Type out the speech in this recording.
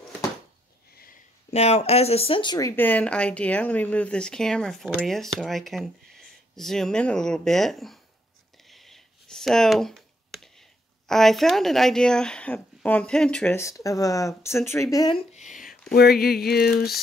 Now, as a sensory bin idea, let me move this camera for you so I can zoom in a little bit. So, I found an idea on Pinterest of a sensory bin where you use